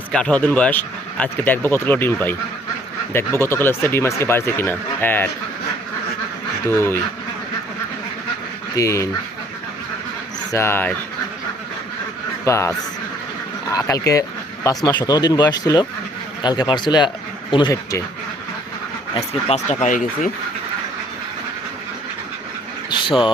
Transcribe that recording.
আজকে 18 দিন বয়স। আজকে দেখবো কতগুলো ডিম পাই, দেখবো গতকাল এসছে ডিম আজকে বাড়ছে কিনা। 1, 2, 3, 4, 5। কালকে 5 মাস 17 দিন বয়স ছিল, কালকে পারছিল 59টে, আজকে 5টা পাইয়ে গেছি। 6।